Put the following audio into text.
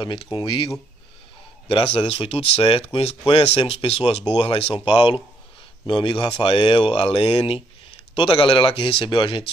Com o Igor. Graças a Deus foi tudo certo. Conhecemos pessoas boas lá em São Paulo. Meu amigo Rafael, a Lene, toda a galera lá que recebeu a gente.